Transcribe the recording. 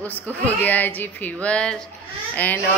उसको हो गया है जी फीवर एंड।